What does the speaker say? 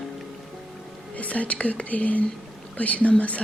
Ve saç köklerin başına masaj.